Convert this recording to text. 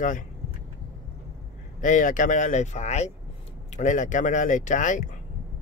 Rồi. Đây là camera lề phải, còn đây là camera lề trái.